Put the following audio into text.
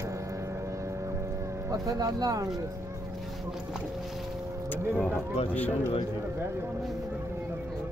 پتھر نال آن گے۔ ہاں، ماشاءاللہ۔